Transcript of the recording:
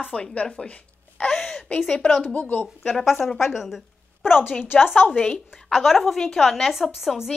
Ah, foi, agora foi. Pensei, pronto, bugou. Agora vai passar propaganda. Pronto, gente, já salvei. Agora eu vou vir aqui, ó, nessa opçãozinha.